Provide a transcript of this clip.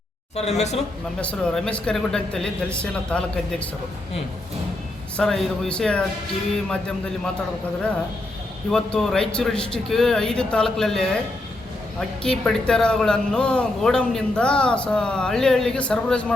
Sir, ನಿಮ್ಮ ಹೆಸರು? ನಮ್ಮ ಹೆಸರು ರಮೇಶ್ ಕರಿಗುಡ್ಡ ಅಂತೇಳಿ, ದಲಿತ ಸೇನಾ ತಾಲೂಕು ಅಧ್ಯಕ್ಷರು. ಸರ್, ಇದು ವಿಷಯ TV ಮಾಧ್ಯಮದಲ್ಲಿ ಮಾತಾಡಬೇಕಾದ್ರೆ, ಇವತ್ತು ರಾಯಚೂರು ಡಿಸ್ಟಿಕ್ 5 ತಾಲೂಕಿನಲ್ಲಿ ಅಕ್ಕಿ ಪಡಿತರಗಳನ್ನು ಗೋಡಂನಿಂದ ಹಳ್ಳಿ ಹಳ್ಳಿಗೆ ಸರಬರಾಜು.